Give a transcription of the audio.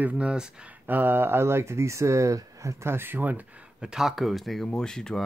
I like that he said, I thought she wanted tacos, nigga,